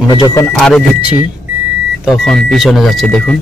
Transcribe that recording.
আমরা যখন আরে দিচ্ছি তখন পিছনে যাচ্ছে, দেখুন।